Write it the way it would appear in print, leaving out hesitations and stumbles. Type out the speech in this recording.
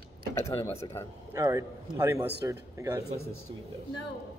That's honey mustard time. All right, honey mustard. I got It's less than sweet though. No.